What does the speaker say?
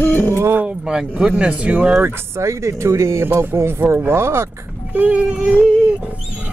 Oh my goodness, you are excited today about going for a walk.